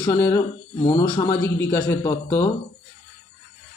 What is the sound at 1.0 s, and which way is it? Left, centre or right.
A man's voice, centre.